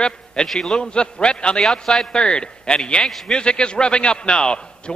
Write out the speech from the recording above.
And she looms a threat on the outside third. And Yanks Music is revving up now.